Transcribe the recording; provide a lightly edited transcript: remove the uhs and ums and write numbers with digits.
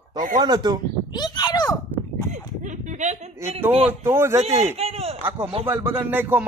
તો કોણ હતું? ઈ કર્યું. એ તું જ હતી. આખો મોબાઈલ બગાડ નાખ્યો.